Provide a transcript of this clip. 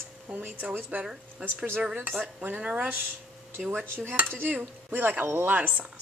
Homemade's always better, less preservatives, but when in a rush, do what you have to do. We like a lot of sauce.